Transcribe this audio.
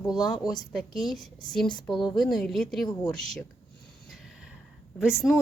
Була ось в такий 7,5 літрів горщик. Весною.